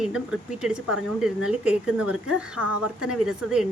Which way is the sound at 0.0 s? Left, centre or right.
Centre.